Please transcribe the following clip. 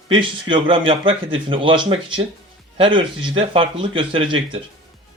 500 kilogram yaprak hedefine ulaşmak için her üreticide farklılık gösterecektir.